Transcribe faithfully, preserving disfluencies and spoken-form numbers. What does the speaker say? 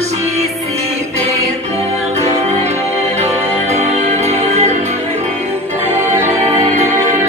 Se perdeu.